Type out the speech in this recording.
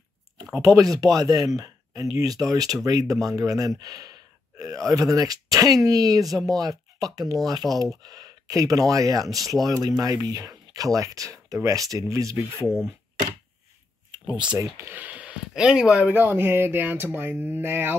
I'll probably just buy them and use those to read the manga, and then over the next 10 years of my fucking life, I'll keep an eye out and slowly maybe collect the rest in VIZBIG form. We'll see. Anyway, we're going here down to my now.